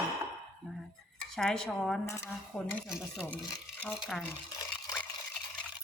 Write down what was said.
นะคะใช้ช้อนนะคะ คนให้ส่วนผสมเข้ากัน